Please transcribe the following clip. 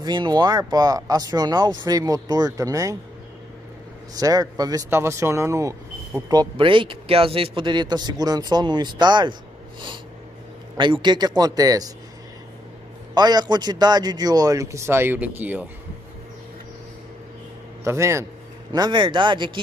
Vindo ar para acionar o freio motor também, certo? Para ver se estava acionando o top brake, porque às vezes poderia estar segurando só num estágio. Aí o que que acontece? Olha a quantidade de óleo que saiu daqui, ó. Tá vendo? Na verdade, aqui